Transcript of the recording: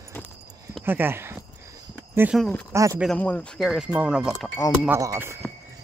Okay. This has to be the one of the scariest moment of my life.